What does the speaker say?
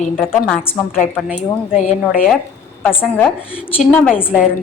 அப்படின்றத maximum try பண்ணேன். இவங்க என்னுடைய பசங்க சின்ன வயசுல இருந்து.